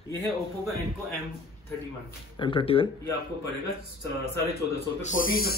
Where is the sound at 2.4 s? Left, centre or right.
Centre.